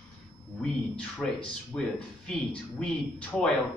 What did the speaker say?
We trace with feet, we toil.